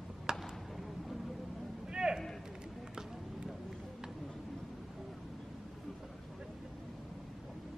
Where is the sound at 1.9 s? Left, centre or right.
Centre.